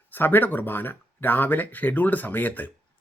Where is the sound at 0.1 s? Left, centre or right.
Left.